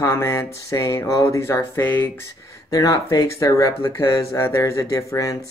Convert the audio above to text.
Comment saying, oh, these are fakes. They're not fakes, they're replicas. There's a difference.